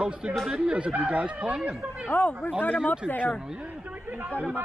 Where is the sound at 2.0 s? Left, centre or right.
Left.